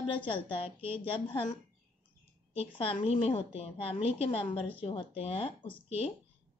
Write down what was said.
पता चलता है कि जब हम एक फैमिली में होते हैं, फैमिली के मेंबर्स जो होते हैं उसके।